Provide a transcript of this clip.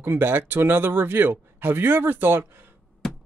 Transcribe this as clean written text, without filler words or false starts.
Welcome back to another review. Have you ever thought,